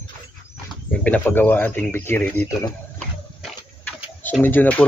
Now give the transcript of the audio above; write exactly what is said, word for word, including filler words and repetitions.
Yung pinapagawa ating bakery dito, no. So medyo na.